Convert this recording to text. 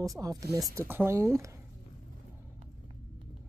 Off the Mr. Clean.